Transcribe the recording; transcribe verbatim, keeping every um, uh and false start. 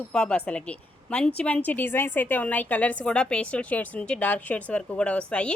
Superb అసలకి. మంచి మంచి డిజైన్స్ అయితే ఉన్నాయి. కలర్స్ కూడా పేస్టల్ షేడ్స్ నుంచి డార్క్ షేడ్స్ వరకు కూడా వస్తాయి.